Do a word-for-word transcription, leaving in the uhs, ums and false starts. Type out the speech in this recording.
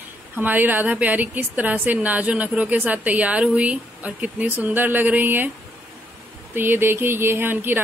हमारी राधा प्यारी किस तरह से नाजो नखरों के साथ तैयार हुई और कितनी सुंदर लग रही है। तो ये देखिए, ये है उनकी।